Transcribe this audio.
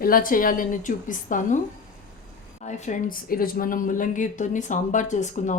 ఎలా చేయాలి అని చూపిస్తాను. హాయ్ ఫ్రెండ్స్, ఈరోజు మనం ముల్లంగితో సాంబార్ చేసుకుందాం.